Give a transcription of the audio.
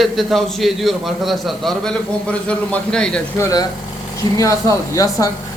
Şiddetle tavsiye ediyorum arkadaşlar. Darbeli kompresörlü makine ile şöyle kimyasal yasak.